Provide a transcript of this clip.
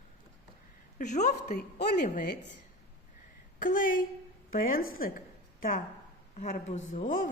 Жовтий олівець, клей, пензлик та гарбузовий.